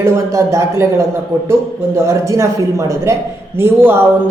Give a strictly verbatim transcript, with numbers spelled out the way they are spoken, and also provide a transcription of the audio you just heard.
ಹೇಳುವಂಥ ದಾಖಲೆಗಳನ್ನು ಕೊಟ್ಟು ಒಂದು ಅರ್ಜಿನ ಫಿಲ್ ಮಾಡಿದ್ರೆ ನೀವು ಆ ಒಂದು.